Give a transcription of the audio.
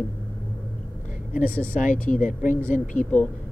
And a society that brings in people.